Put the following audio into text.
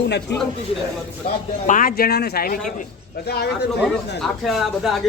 નથી. પાંચ જણાને સાહેબે કીધું. આખે આ બધા.